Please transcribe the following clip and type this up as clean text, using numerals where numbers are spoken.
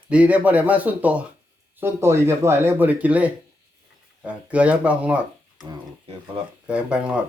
ดีได้บ่ได้มาซุ่นโต ซุ่นโตอีกเรียบร้อยเลยบ่ได้กินเลย เกลือยังไปข้างนอก โอเคพอละ เกลือยังไปข้างนอก